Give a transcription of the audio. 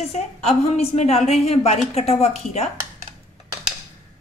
अब हम इसमें डाल रहे हैं बारीक कटा हुआ खीरा।